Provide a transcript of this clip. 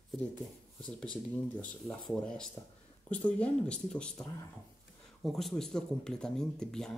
Vedete questa specie di indios, la foresta, questo Yen vestito strano, con questo vestito completamente bianco.